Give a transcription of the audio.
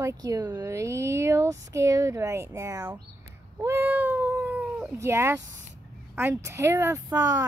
Like you're real scared right now. Well, yes, I'm terrified.